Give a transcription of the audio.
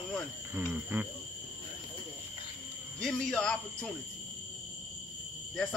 Running. Give me the opportunity. That's